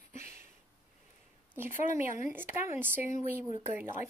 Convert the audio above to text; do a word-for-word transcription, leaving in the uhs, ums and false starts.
You can follow me on Instagram, and soon we will go live.